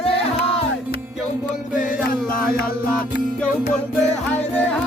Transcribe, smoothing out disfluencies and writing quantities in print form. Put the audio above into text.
হায়, কেউ বলবে আল্লাহ আল্লাহ, কেউ বলবে হায় রে।